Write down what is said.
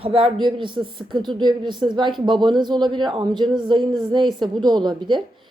Haber duyabilirsiniz, sıkıntı duyabilirsiniz. Belki babanız olabilir, amcanız, dayınız neyse bu da olabilir.